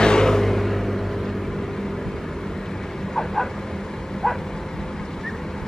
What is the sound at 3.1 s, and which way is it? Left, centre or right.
Bow-wow, centre.